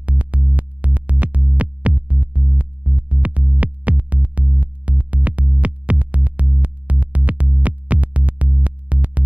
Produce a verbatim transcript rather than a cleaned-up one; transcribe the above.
(no speech)